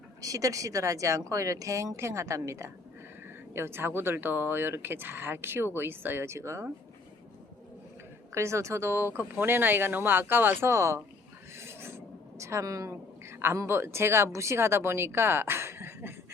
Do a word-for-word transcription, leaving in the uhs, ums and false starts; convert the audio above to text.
시들시들하지 않고 이렇게 탱탱하답니다. 요 자구들도 이렇게 잘 키우고 있어요, 지금. 그래서 저도 그 보낸 아이가 너무 아까워서 참 안 보, 제가 무식하다 보니까.